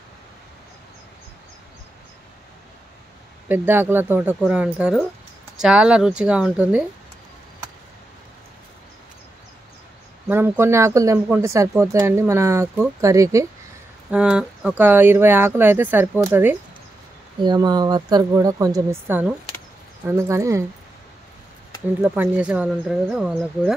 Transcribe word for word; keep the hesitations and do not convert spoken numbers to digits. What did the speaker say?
పెద్ద ఆకుల తోటకూర అంటారు, చాలా రుచిగా ఉంటుంది. మనం కొన్ని ఆకులు తెంపుకుంటే సరిపోతాయండి మనకు కర్రీకి. ఒక ఇరవై ఆకులు అయితే సరిపోతుంది. ఇక మా వర్కర్ కూడా కొంచెం ఇస్తాను, అందుకని ఇంట్లో పనిచేసే వాళ్ళు ఉంటారు కదా వాళ్ళకు కూడా.